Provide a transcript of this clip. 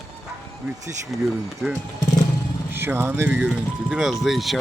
Müthiş bir görüntü. Şahane bir görüntü. Biraz da içeride.